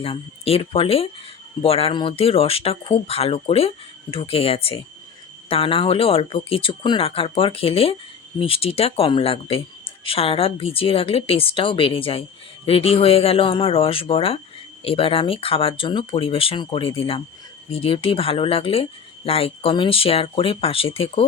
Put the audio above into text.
এর ফলে বড়ার মধ্যে রসটা খুব ভালো করে ঢুকে গেছে। তা না হলে অল্প কিছুক্ষণ রাখার পর খেলে মিষ্টিটা কম লাগবে। সারা রাত ভিজিয়ে রাখলে টেস্টটাও বেড়ে যায়। রেডি হয়ে গেল আমার রস বড়া। এবার আমি খাবার জন্য পরিবেশন করে দিলাম। ভিডিওটি ভালো লাগলে like, comment, share করে পাশে থেকো।